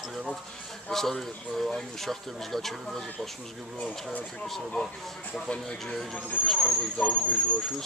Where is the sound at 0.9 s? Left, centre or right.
Centre.